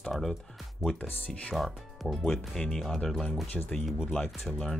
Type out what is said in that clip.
Started with the C# or with any other languages that you would like to learn.